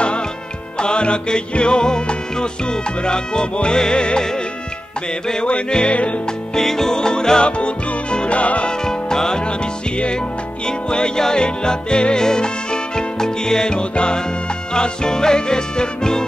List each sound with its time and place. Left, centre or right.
0.7 s music: left
5.5 s music: left
6.5 s music: centre; by 8.7 s left
8.8 s music: centre